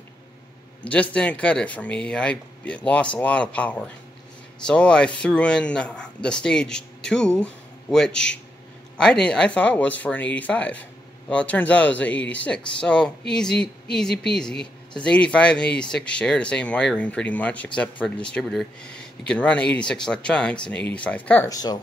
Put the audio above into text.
Just didn't cut it for me. It lost a lot of power. So I threw in the stage 2, which I thought was for an 85. Well, it turns out it was an 86. So easy, easy peasy. Since 85 and 86 share the same wiring pretty much, except for the distributor, you can run 86 electronics in 85 cars. So